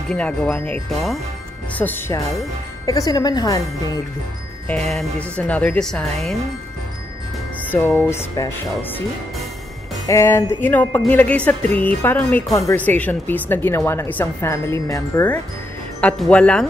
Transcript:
Ginagawa niya ito. Social. Eh kasi naman handmade. And this is another design. So special, see? And, you know, pag nilagay sa tree, parang may conversation piece na ginawa ng isang family member. At walang